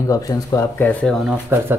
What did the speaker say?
Options को आप कैसे ऑन ऑफ कर सकते।